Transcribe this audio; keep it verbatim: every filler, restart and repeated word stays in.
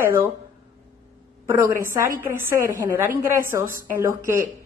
Progresar y crecer, generar ingresos en los que